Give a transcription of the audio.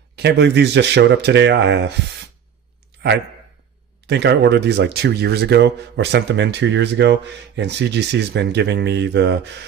Can't believe these just showed up today. I think I ordered these like 2 years ago or sent them in 2 years ago, and CGC's been giving me the